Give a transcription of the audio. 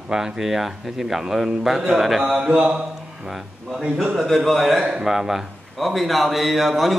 Vâng, thì xin cảm ơn bác đã đây. Được. Vâng. Mà hình thức là tuyệt vời đấy. Vâng vâng. Có vị nào thì có nhu.